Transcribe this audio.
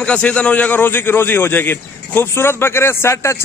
का सीजन हो जाएगा, रोजी की रोजी हो जाएगी। खूबसूरत बकरे सेट।